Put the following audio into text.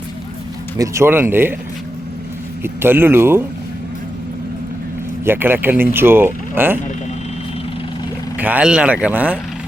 మీరు చూడండి, ఈ తల్లులు ఎక్కడెక్కడి నుంచో కాలినడకన.